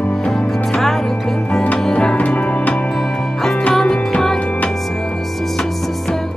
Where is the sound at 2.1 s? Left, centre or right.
Left.